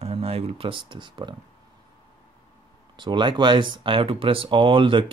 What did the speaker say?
And I will press this button. So likewise, I have to press all the